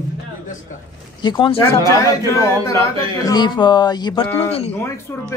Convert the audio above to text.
ये कौन से हिसाब से? लीफ ये बर्तनों के लिए।